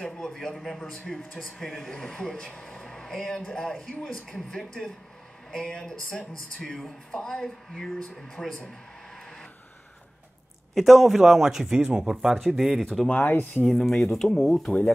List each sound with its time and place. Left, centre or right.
0.2 s speech: centre
1.3 s speech: centre
8.0 s speech: centre
10.7 s speech: centre
12.8 s speech: centre
13.1 s speech: left
13.7 s speech: centre